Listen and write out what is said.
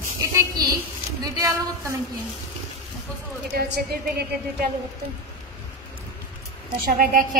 এটা কি দুইটাই আলু ভর্তা নাকি? এটা হচ্ছে দুই প্যাকেটে দুইটা আলু ভর্তা। তো সবাই দেখে।